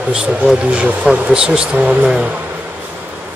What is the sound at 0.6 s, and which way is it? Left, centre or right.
Speech, right.